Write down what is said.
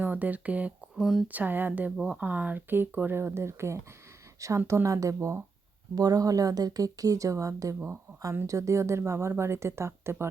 ওদেরকে কোন ছায়া দেব আর কি করে ওদেরকে সান্ত্বনা দেব, বড় হলে ওদেরকে কি জবাব দেব? আমি যদি ওদের বাবার বাড়িতে থাকতে পারতাম।